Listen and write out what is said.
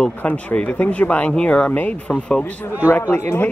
Country. The things you're buying here are made from folks directly in Haiti.